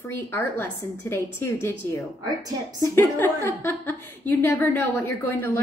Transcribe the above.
Free art lesson today too, did you? Art tips 101. You never know what you're going to learn.